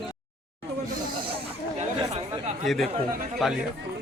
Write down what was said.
ये देखो कालिया.